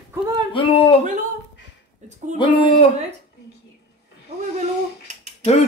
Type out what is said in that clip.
Come on. Willow. Willow. It's going Willow. On, right? Thank you. Oh, Willow. Dude.